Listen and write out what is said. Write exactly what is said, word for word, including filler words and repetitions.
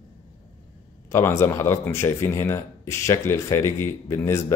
طبعا زي ما حضراتكم شايفين هنا الشكل الخارجي بالنسبة.